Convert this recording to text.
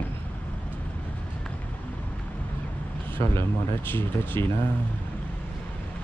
Sao lỡ mà đã chỉ nó.